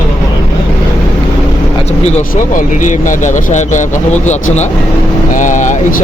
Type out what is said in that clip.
আচ্ছা প্রিয় দর্শক, অলরেডি ড্রাইভার সাহেব কথা বলতে যাচ্ছে না।